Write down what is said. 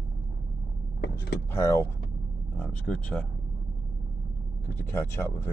It's a good pal. It's good to catch up with him.